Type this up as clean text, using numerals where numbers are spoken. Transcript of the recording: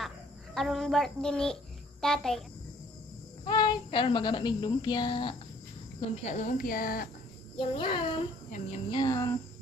Aron birthday ni tatay. Hi! Karon magama mig lumpia. Lumpia, lumpia. Yum yum. Yum, yum, yum.